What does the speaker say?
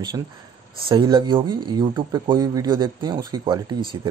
सही लगी होगी। यूट्यूब पे कोई भी वीडियो देखते हैं उसकी क्वालिटी इसी तरह।